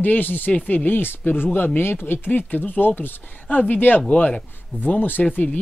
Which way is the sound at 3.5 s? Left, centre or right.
Left.